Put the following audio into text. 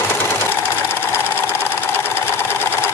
(no speech)